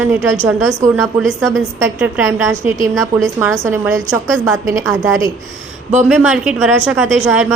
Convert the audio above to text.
હેઠળ જનરલ સ્કૂલના police sub inspector crime બ્રાન્ચની ટીમના પોલીસ માણસોને મળેલ ચોક્કસ બાતમીને આધારે બોમ્બે માર્કેટ, વરાછા ખાતે જાહેરમાં.